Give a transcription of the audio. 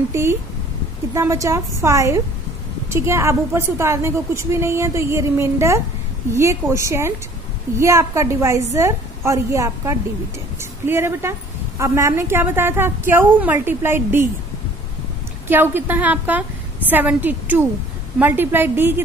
कितना बचा 5, ठीक है। अब ऊपर से उतारने को कुछ भी नहीं है, तो ये रिमाइंडर, ये क्वोशेंट, ये आपका डिवाइजर और ये आपका डिविडेंड। क्लियर है बेटा? अब मैम ने क्या बताया था, Q multiply D, Q कितना है आपका 72, मल्टीप्लाई डी।